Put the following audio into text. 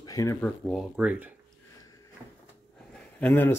Painted brick wall, great. And then a